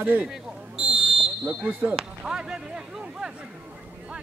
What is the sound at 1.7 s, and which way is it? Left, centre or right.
Speech, right.